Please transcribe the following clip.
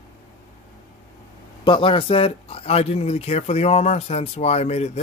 But like I said, I didn't really care for the armor, so that's why I made it